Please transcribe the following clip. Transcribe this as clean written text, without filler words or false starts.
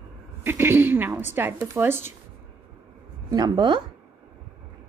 Now start the first number.